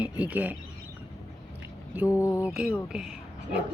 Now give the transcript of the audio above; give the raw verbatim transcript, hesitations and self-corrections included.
이게 요게 요게.